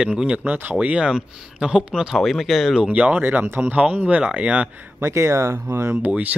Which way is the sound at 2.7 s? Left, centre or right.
Right.